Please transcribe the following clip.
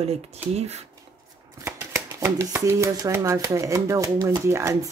Kollektiv. Und ich sehe hier schon mal Veränderungen, die an